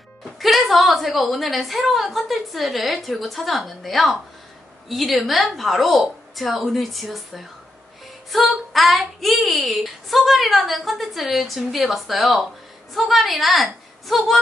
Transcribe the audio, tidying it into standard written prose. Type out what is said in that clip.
그래서 제가 오늘은 새로운 컨텐츠를 들고 찾아왔는데요. 이름은 바로 제가 오늘 지었어요. 속앓이! 속앓이라는 컨텐츠를 준비해봤어요. 속앓이란 속옷